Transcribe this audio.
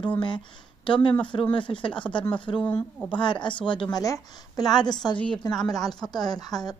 مفرومة، تومة مفرومة، فلفل أخضر مفروم، وبهار أسود وملح. بالعادة الصاجية بتنعمل على.